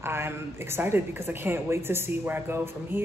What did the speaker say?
I'm excited because I can't wait to see where I go from here.